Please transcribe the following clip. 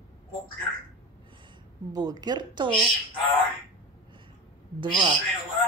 בוקר טוב. 2.